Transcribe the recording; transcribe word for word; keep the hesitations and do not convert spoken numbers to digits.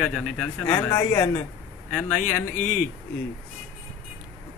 Jani, tension N I N N I N E. E.